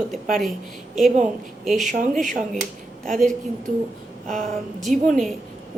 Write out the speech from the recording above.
হতে পারে এবং এর সঙ্গে সঙ্গে তাদের কিন্তু জীবনে।